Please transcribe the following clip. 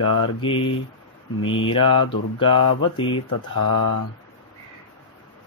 Gargi Meera Durgavati तथा।